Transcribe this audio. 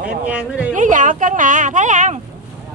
Em nhang nó đi. Với giò cân nè, thấy không?